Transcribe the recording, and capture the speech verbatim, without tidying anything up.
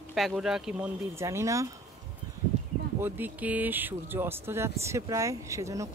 Pagoda কি মন্দির জানি না। ওদিকে সূর্য অস্ত যাচ্ছে প্রায়, সেজন্য।